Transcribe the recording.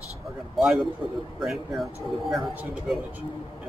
are going to buy them for their grandparents or their parents in the village.